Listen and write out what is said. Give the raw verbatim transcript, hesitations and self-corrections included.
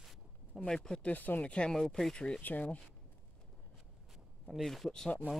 I may put this on the Camo Patriot channel. I need to put something on.